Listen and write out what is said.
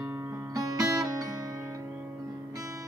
(no speech)